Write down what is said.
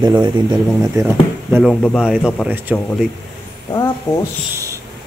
Dalawa, ito yung dalawang natira. Dalawang babae ito, pares chocolate. Tapos,